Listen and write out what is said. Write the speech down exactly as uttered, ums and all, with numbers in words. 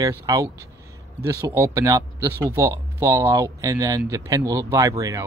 Out. This will open up, this will fall out, and then the pin will vibrate out.